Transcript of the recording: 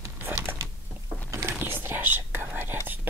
Вот, ну не зря же говорят, что